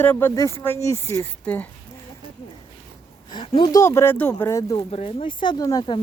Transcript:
Треба десь мені сісти. Ну, добре. Ну, сяду на камінь.